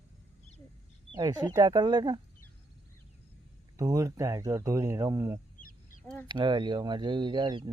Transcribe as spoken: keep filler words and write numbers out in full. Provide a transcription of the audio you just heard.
એ સીતા કરી લે ને, ધૂળતા જો ધૂળી રમવું. હવે લ્યો, અમારે જેવી આ રીતના.